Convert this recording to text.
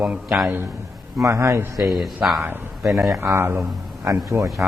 วงใจไม่ให้เสสายไปในอารมณ์อันชั่วช้า